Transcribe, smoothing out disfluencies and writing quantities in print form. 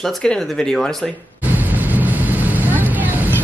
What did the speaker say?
Let's get into the video, honestly.